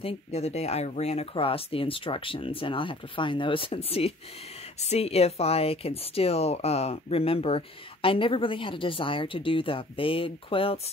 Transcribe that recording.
I think the other day I ran across the instructions, and I'll have to find those and see if I can still remember. I never really had a desire to do the big quilts.